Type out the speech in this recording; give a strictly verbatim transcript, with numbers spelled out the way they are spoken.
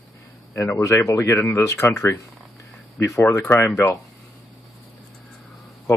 and it was able to get into this country before the crime bill.